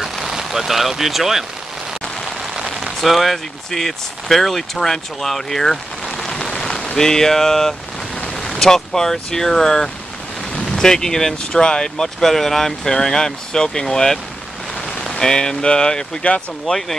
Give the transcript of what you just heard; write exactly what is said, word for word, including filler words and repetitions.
But I hope you enjoy them. So as you can see, it's fairly torrential out here. The uh, tough parts here are taking it in stride, much better than I'm faring. I'm soaking wet. And uh, if we got some lightning